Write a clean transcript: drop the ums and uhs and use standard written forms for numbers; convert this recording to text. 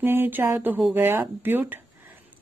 हैं चार, तो हो गया ब्यूट।